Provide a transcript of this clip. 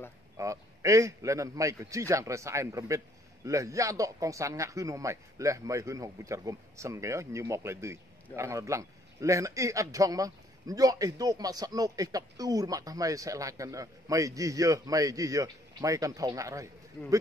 Ih, leh anăn hmei kơ jih jang drei sa ai mrăm mbĭt. Leh ya dŏ cộng sản ngă hưn hŏng hmei, leh hmei hưn hŏng kbŭt čar gŭm, snăn kơ yơh ñu mâo klei dưi. Arăng lŏ dlăng. Leh anăn ih ăt jhŏng mơh. Djŏ ih dôk mă sa anôk ih kăp ur mă kơ hmei sĕ lač anăn, hmei jih yơh, hmei jih yơh, hmei kăn thâo ngă rei. Bi